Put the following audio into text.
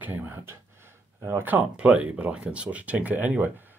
Came out. I can't play, but I can sort of tinker anyway.